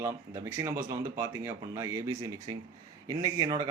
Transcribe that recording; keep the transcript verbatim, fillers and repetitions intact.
இந்த மிக்சிங் நம்பர்ஸில் வந்து பார்த்தீங்க அப்படின்னா ஏபிசி மிக்சிங். இன்றைக்கி என்னோட.